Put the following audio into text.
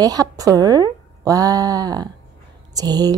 핫풀. 와, 제일.